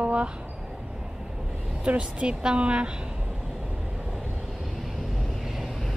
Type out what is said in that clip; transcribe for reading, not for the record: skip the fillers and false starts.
Bawah, terus di tengah.